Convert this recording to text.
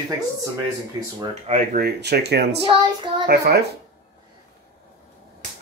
He thinks it's an amazing piece of work. I agree. Shake hands. High five.